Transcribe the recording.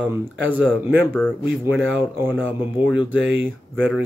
As a member, we've went out on Memorial Day, Veterans.